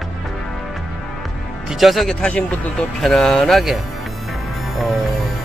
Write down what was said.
뒷좌석에 타신 분들도 편안하게.